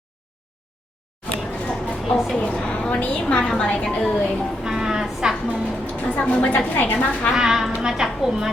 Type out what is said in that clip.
โอเคค่ะ วันนี้มาทำอะไรกันเอ่ย มาสักมือ มาสักมือมาจากที่ไหนกันบ้างคะ มาจากกลุ่มมา